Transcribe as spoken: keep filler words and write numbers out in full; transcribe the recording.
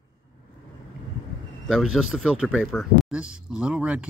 That was just the filter paper. This little red